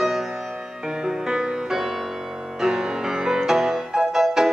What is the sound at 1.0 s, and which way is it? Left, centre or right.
Music, centre.